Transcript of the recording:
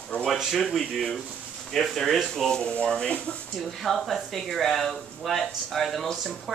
Or what should we do if there is global warming? To help us figure out what are the most important